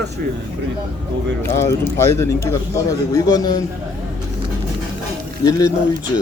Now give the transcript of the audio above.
그러니까 도배로. 아, 요즘 바이든 인기가 떨어지고. 이거는 일리노이즈.